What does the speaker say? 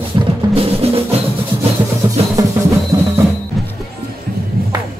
(no speech)